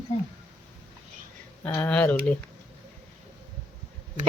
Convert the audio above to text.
હા, હારું લે.